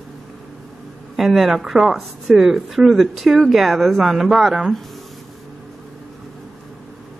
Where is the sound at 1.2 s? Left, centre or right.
Centre.